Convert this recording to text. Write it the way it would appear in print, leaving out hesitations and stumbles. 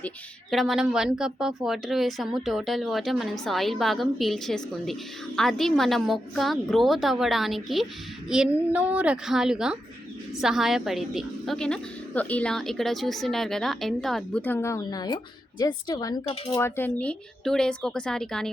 ఇక్కడ మనం 1 cup of water వేసాము. టోటల్ వాటర్ మనం సాయిల్ భాగం పీల్చేసుకుంది. అది మన మొక్క గ్రోత్ అవ్వడానికి ఎన్నో రకాలుగా సహాయపడిద్ది. ఓకేనా? సో ఇలా ఇక్కడ చూస్తున్నారు కదా ఎంత అద్భుతంగా ఉన్నాయో. జస్ట్ 1 కప్ వాటర్ని 2 డేస్కి ఒకసారి కానీ.